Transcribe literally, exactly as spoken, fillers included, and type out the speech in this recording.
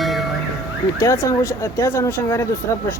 त्याच अनुष त्याच अनुषंगाने दुसरा प्रश्न.